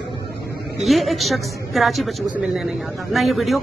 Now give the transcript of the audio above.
ये एक शख्स कराची बच्चों से मिलने नहीं आता, ना ये वीडियो।